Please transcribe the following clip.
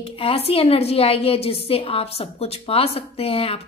एक ऐसी एनर्जी आई है जिससे आप सब कुछ पा सकते हैं। आप।